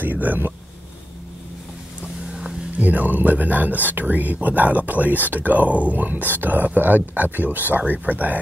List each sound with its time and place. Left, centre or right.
0.0 s speech: right
2.3 s a sound: centre
2.8 s speech: right